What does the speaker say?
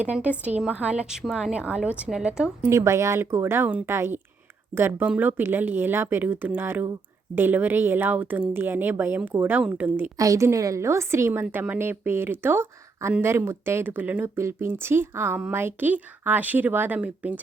లేదంటే శ్రీ మహాలక్ష్మి అనే ఆలోచనలతో కొన్ని భయాలు కూడా ఉంటాయి. గర్భంలో పిల్లలు ఎలా పెరుగుతున్నారు, డెలివరీ ఎలా అవుతుంది అనే భయం కూడా ఉంటుంది. 5 నెలల్లో శ్రీమంతం అనే పేరుతో అందరి ముత్తైదువులను పిలిపించి ఆ అమ్మాయికి ఆశీర్వాదం ఇప్పించ.